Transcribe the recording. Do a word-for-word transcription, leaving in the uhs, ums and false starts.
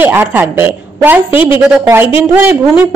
আর থাকবে। ওয়াইসি বিগত কয়েকদিন ধরে ভূমি।